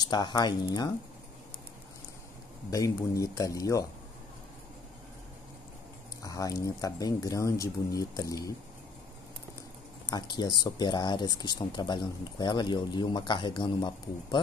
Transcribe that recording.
Está a rainha, bem bonita ali, ó. A rainha tá bem grande e bonita ali. Aqui as operárias que estão trabalhando junto com ela ali, eu li uma carregando uma pupa.